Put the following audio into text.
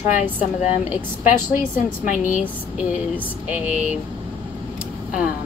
Try some of them, especially since my niece is a